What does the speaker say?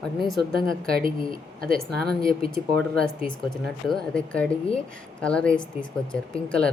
వాటిని శుద్ధంగా కడిగి, అదే స్నానం చేపించి పౌడర్ రాసి తీసుకొచ్చినట్టు అదే కడిగి కలర్ వేసి తీసుకొచ్చారు, పింక్ కలర్.